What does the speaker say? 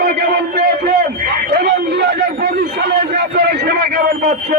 কেমন পেয়েছেন এবং 2025 সালে এসে আপনারা সেবা কেমন পাচ্ছেন?